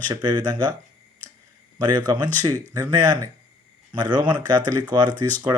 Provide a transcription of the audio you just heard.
చెప్పే విధంగా మరి ఒక మంచి నిర్ణయాన్ని మరి రోమన్ క్యాథలిక్ వారు తీసుకోవడం.